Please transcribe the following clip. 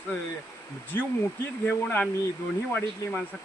जीव मुठीत घेऊन आम्ही दोन्ही वाडीतली माणसं.